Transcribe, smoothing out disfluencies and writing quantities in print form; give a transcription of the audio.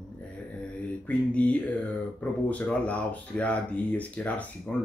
Quindi proposero all'Austria di schierarsi con